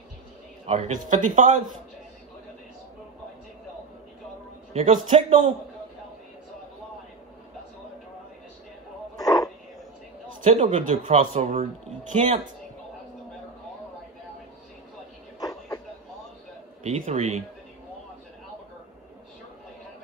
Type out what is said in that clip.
Oh, here goes 55. Here goes Tincknell. Is Tincknell going to do a crossover? You can't. P3.